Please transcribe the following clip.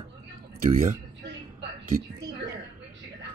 Do you?